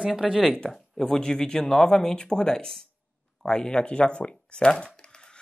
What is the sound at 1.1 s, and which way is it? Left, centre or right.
Speech, centre.